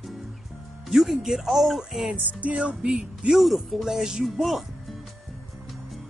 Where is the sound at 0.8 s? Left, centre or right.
Centre.